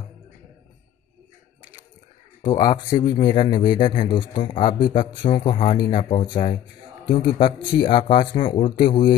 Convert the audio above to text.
तो आपसे भी मेरा निवेदन है दोस्तों, आप भी पक्षियों को हानि ना पहुंचाएं, क्योंकि पक्षी आकाश में उड़ते हुए।